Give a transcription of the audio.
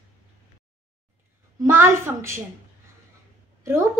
Malfunction. Robo.